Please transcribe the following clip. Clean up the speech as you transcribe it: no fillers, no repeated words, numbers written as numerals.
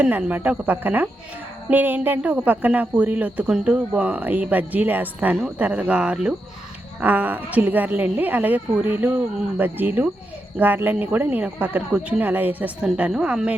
అనమాట. ఒక పక్కన నేనేంటంటే ఒక పక్కన పూరీలు ఒత్తుకుంటూ ఈ బజ్జీలు వేస్తాను, తర్వాత గారెలు, చిల్లిగారెలండి, అలాగే పూరీలు, బజ్జీలు, గారెలన్నీ కూడా నేను ఒక పక్కన కూర్చుని అలా వేసేస్తుంటాను. అమ్మ.